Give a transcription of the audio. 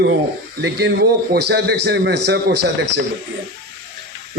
हूँ, लेकिन वो कोषाध्यक्ष नहीं, मैं सह कोषाध्यक्ष होती है।